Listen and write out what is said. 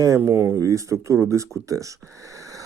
І структуру диску теж.